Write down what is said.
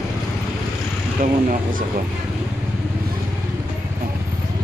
Ito muna ako sa.